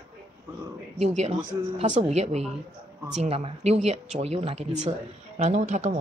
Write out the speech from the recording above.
6月咯，他是5月尾进的嘛，6月左右拿给你吃。然后他跟我。